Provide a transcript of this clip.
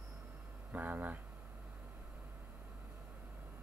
มามา